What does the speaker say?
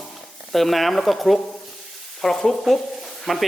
เติมน้ำแล้วก็คลุก พอเราคลุกปุ๊บมันเป็น